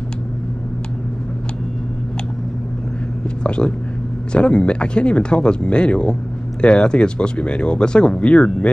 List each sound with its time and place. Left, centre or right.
3.4 s speech: left